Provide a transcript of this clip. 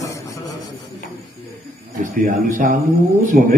Wis dihalus-halus ngono.